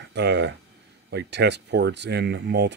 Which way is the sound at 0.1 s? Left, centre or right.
Right.